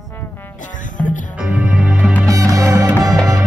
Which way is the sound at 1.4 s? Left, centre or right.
Right.